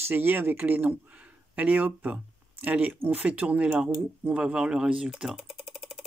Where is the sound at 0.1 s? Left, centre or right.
Right; by 5.1 s centre.